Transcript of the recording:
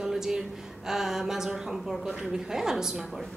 মাজৰ সম্পৰ্কটোৰ বিষয়ে আলোচনা কৰিম।